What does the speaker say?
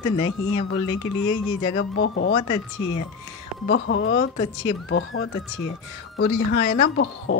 नहीं है बोलने के लिए। ये जगह बहुत अच्छी है, बहुत अच्छी है, बहुत अच्छी है। और यहाँ है ना बहुत।